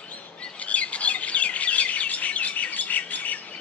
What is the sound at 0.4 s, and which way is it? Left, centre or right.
Bird, left.